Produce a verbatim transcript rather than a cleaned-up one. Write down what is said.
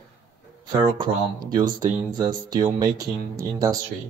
Ferrochrome used in the steel-making industry.